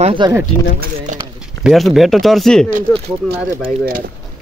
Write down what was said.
माछा भेटिन्न। भेट्टो चर्सी। थोप्न लाग्यो भाइको यार।